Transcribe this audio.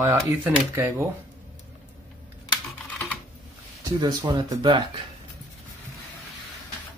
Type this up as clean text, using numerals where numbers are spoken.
Via Ethernet cable to this one at the back.